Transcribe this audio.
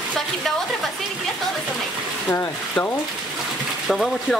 Só que da outra bacia ele queria todas também. Ah, então vamos tirar.